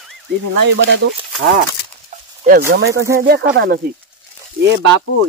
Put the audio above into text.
Tiffin લાવી બટા તું? હા. એ જમાઈ તો છે દેખાતા નથી. એ બાપુ.